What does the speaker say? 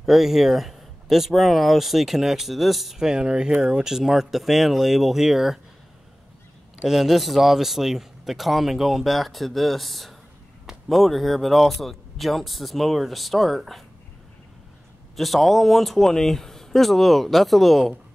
Right here. This brown obviously connects to this fan right here, which is marked the fan label here. And then this is obviously the common going back to this motor here, but also jumps this motor to start. Just all on 120. Here's a little, that's a little